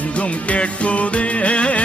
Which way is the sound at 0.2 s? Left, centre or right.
Left.